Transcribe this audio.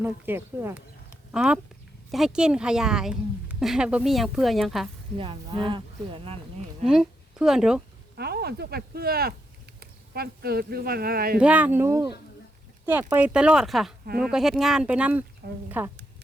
นกเจ็บเพื่อ อ๋อจะให้กินค่ะยาย บ่มีหยังเพื่อหยังค่ะ อย่างว่าเพื่อนั่นนี่นะ หืมเพื่อนเหรอ เอ้าทุกไปเพื่อวันเกิดหรือวันอะไร เพื่อหนูแจกไปตลอดค่ะหนูก็เฮ็ดงานไปนํ เออ ค่ะ